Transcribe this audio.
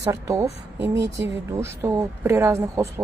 Сортов. Имейте в виду, что при разных условиях.